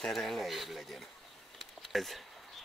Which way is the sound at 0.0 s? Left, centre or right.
Centre.